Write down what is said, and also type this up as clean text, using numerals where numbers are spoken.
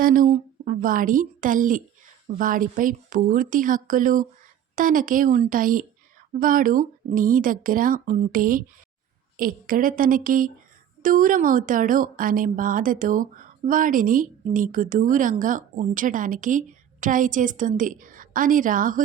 తను వాడి తల్లి, వాడిపై పూర్తి హక్కులు తనకే ఉంటాయి. వాడు నీ దగ్గర ఉంటే ఎక్కడ తనకి దూరం అవుతాడో అనే బాధతో వాడిని నీకు దూరంగా ఉంచడానికి ట్రై చేస్తుంది అని రాహుల్.